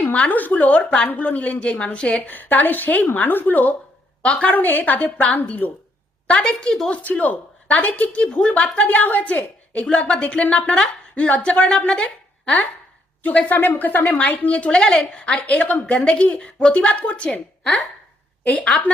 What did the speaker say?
মানুষগুলোর প্রাণগুলো নিলেন যেই মানুষের, তাহলে সেই মানুষগুলো অকারণে তাদের প্রাণ দিল, তাদের কি দোষ ছিল? তাদের কি কি ভুল বার্তা দেওয়া হয়েছে? এগুলো একবার দেখলেন না আপনারা? লজ্জা করেন আপনাদের? হ্যাঁ, চোখের সামনে মুখের সামনে মাইক নিয়ে চলে গেলেন আর এরকম গন্দেগি প্রতিবাদ করছেন। হ্যাঁ, এই আপনার।